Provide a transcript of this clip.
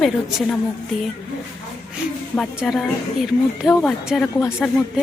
বেরোচ্ছে না মুখ দিয়ে। বাচ্চারা এর মধ্যেও, বাচ্চারা কুয়াশার মধ্যে।